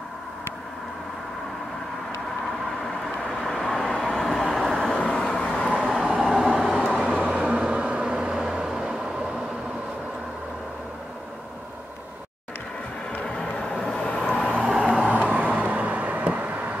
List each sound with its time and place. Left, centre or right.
2.8 s vehicle: centre
4.9 s vehicle: left
5.9 s vehicle: centre
7.1 s vehicle: right
13.2 s vehicle: centre
14.6 s vehicle: centre
14.9 s vehicle: right